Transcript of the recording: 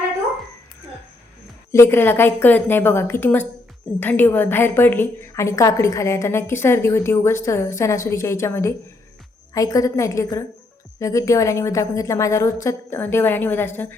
लेकराला काही कळत नाही बघा, किती मस्त थंडी बाहेर पडली आणि काकडी खाल्ली. आता नक्की सर्दी होती उगाच सणासुदीच्या याच्यामध्ये. ऐकतच नाहीत लेकरं. लगेच देवाला निवेद दाखवून घेतला. माझा रोजचा देवाला निवेद असतं.